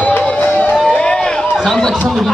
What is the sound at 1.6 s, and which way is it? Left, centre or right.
Speech, centre.